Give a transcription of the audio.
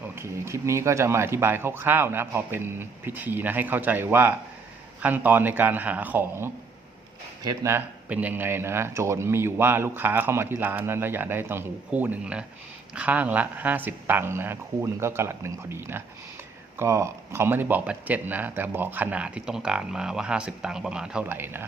โอเค คลิปนี้ก็จะมาอธิบายคร่าวๆนะ พอเป็นพิธีนะให้เข้าใจว่า ขั้นตอนในการหาของ เพชรนะ เป็นยังไงนะ โจทย์มีอยู่ว่าลูกค้าเข้ามาที่ร้านนั้นแล้วอยากได้ต่างหูคู่หนึ่งนะ ข้างละ 50 ตังค์นะ คู่หนึ่งก็กะรัตหนึ่งพอดีนะ ก็เขาไม่ได้บอก budget นะ แต่บอกขนาดที่ต้องการมาว่า 50 ตังค์ประมาณเท่าไหร่นะ